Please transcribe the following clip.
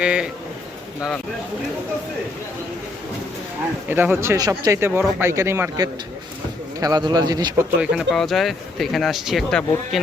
দাঁড়ান, এটা হচ্ছে সবচাইতে বড় পাইকারি মার্কেট। খেলাধুলার জিনিসপত্র এখানে পাওয়া যায়। তো এখানে আসছি একটা বোট।